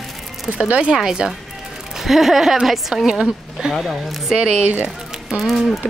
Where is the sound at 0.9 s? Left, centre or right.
Centre.